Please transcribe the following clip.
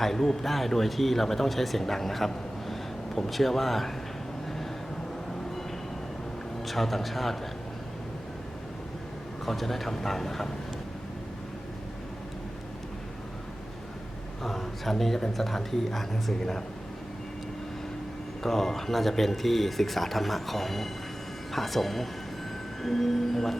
ถ่ายรูปได้โดยที่เราไม่ต้องใช้เสียงดังนะครับ ผมเชื่อว่า ชาวต่างชาติเนี่ย เขาจะได้ทำตามนะครับ ชั้นนี้จะเป็นสถานที่อ่านหนังสือนะครับ ก็น่าจะเป็นที่ศึกษาธรรมะของ พระสงฆ์ ในวัด